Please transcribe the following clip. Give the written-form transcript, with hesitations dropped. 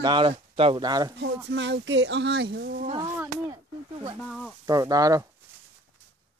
ដើរទៅដើរ ខូចស្មៅគេអស់ហើយ។ នេះជូជូ ទៅដើរទៅ។